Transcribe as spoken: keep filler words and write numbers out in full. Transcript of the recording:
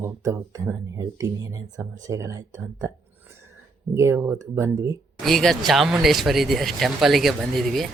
ಹೋಗ್ತಾ ಹೋಗ್ತಾ ನಾನು ಹೇಳ್ತೀನಿ ಏನೇನು ಸಮಸ್ಯೆಗಳಾಯಿತು ಅಂತ. ಹೀಗೆ ಹೋದ್ ಬಂದ್ವಿ. ಈಗ ಚಾಮುಂಡೇಶ್ವರಿ ಟೆಂಪಲಿಗೆ ಬಂದಿದ್ವಿ.